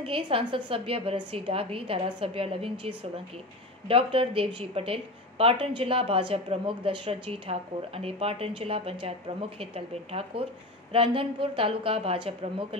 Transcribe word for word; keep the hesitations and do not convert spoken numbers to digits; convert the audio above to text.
પ્રસંગે સાંસદ સભ્ય ભરતસિંહ ડાભી, ધારાસભ્ય લવિંગજી સોલંકી, ડોક્ટર દેવજી પટેલ, પાટણ જિલ્લા ભાજપ પ્રમુખ દશરથજી ઠાકોર અને પાટણ જિલ્લા પંચાયત પ્રમુખ હેતલબેન ઠાકોર, રાધનપુર તાલુકા ભાજપ પ્રમુખ.